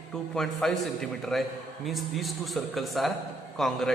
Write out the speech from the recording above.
2.5 centimeter आहे. Means these two circles are congruent.